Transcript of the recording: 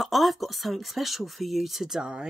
I've got something special for you today.